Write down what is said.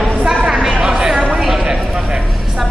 Sacramento, Sir. Contact.